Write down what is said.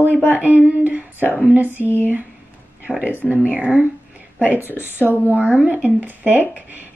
Fully buttoned. So I'm gonna see how it is in the mirror, but it's so warm and thick.